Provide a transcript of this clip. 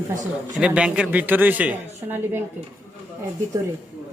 এটা ব্যাংকের ভিতরে হইছে? সোনালী ব্যাংকের ভিতরে।